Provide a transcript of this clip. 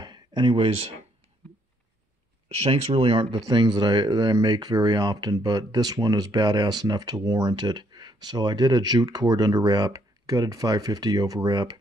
Anyways, shanks really aren't the things that I make very often, but this one is badass enough to warrant it. So I did a jute cord underwrap, gutted 550 overwrap.